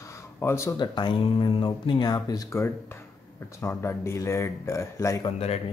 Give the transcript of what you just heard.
Also, the time in opening app is good. It's not that delayed like on the Redmi.